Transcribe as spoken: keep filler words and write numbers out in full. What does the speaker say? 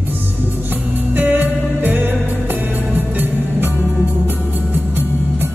Tempo, tempo, tempo, tempo.